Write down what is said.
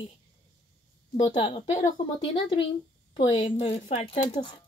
botado. Pero como tiene Dream, pues me falta entonces.